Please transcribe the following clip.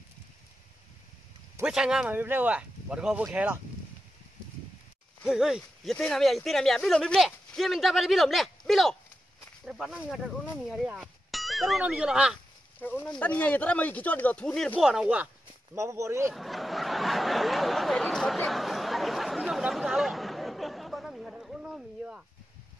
ဝေချငါမမပလဲဝါ ဝါတကောဘခဲလား။ ဟေး ဟေး ယတေနာမီ ယတေနာမီ ဘီလိုမီပလဲ ကဲမင်းတပါဘီလိုမလဲ ဘီလို။ တပနာမီ တအိုနာမီရ။ တအိုနာမီလီဟာ။ တနံၤညါ ယသရၣ်မၤယက့ၤကၠီဒ်သိးထူန့ၣ်တဘီနၤဝါ မၤဘီဘီရ့ ဘီနာမီ တအိၣ်နီတမံၤဘၣ်။